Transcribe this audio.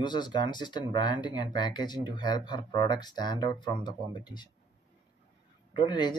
Uses consistent branding and packaging to help her product stand out from the competition. Dr.